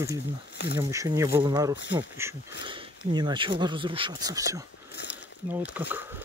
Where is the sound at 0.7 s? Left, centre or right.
Centre.